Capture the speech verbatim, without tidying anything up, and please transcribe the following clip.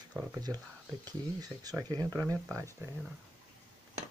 Coloca de lado aqui, isso aqui só que já entrou a metade, tá vendo?